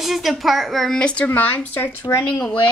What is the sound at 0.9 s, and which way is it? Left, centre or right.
Speech, centre.